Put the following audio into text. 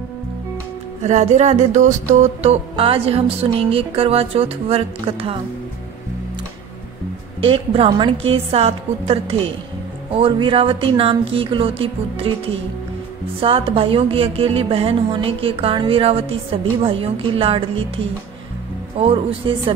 राधे राधे दोस्तों, तो आज हम सुनेंगे करवा चौथ व्रत कथा। एक ब्राह्मण के 7 पुत्र थे और वीरावती नाम की इकलौती पुत्री थी। 7 भाइयों की अकेली बहन होने के कारण वीरावती सभी भाइयों की लाडली थी और उसे।